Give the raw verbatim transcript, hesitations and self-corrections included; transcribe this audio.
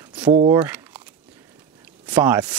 Four, five.